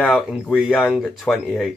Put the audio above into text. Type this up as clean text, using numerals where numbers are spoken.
Now in Guiyang, 28.